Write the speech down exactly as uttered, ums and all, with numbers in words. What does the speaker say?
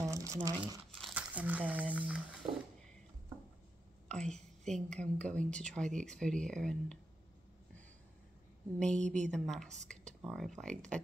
Um, tonight, and then I think I'm going to try the exfoliator and maybe the mask tomorrow, but I, I